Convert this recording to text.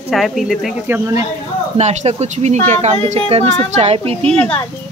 चाय पी लेते हैं क्योंकि हम लोगों ने नाश्ता कुछ भी नहीं किया काम के चक्कर में, सिर्फ चाय पी थी।